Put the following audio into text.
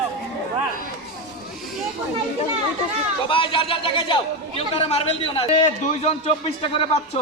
সবাই যার যার জায়গায় যাও, কেউ কারো মার্বেল দিও না। দুইজন 24টা করে পাচ্ছ।